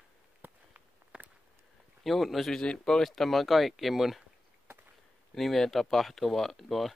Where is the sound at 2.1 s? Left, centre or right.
Centre.